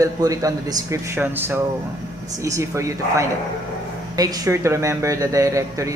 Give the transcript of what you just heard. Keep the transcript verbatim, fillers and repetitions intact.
I'll put it on the description so it's easy for you to find it. Make sure to remember the directory.